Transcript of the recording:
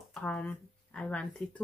I wanted to.